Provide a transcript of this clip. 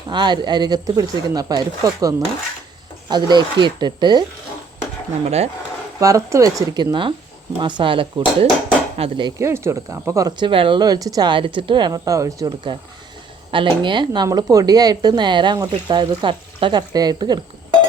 ആ അരികത്ത് പിടിച്ചിരിക്കുന്ന പരിപ്പൊക്കെ ഒന്ന് അതിലേക്ക് ഇട്ടിട്ട് നമ്മുടെ വറുത്ത് വെച്ചിരിക്കുന്ന മസാലക്കൂട്ട് അതിലേക്ക് ഒഴിച്ചു കൊടുക്കാം. അപ്പോൾ കുറച്ച് വെള്ളം ഒഴിച്ച് ചാലിച്ചിട്ട് വേണം കേട്ടോ ഒഴിച്ചു കൊടുക്കാൻ. അല്ലെങ്കിൽ നമ്മൾ പൊടിയായിട്ട് നേരെ അങ്ങോട്ട് ഇട്ടാൽ ഇത് കട്ട കട്ടയായിട്ട് കിടക്കും.